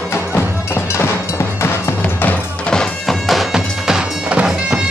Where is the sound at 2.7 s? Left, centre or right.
Centre.